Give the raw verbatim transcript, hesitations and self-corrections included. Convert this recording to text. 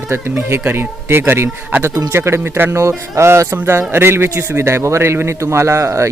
तर मी हे करीन, ते करीन. आता तुमच्याकडे मित्रांनो अ, समजा रेल्वेची सुविधा आहे बाबा, रेल्वेने तुम्हाला.